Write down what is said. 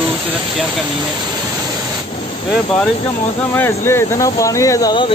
लोगों के साथ शेयर करनी है। ये बारिश का मौसम है इसलिए इतना पानी है ज़्यादा।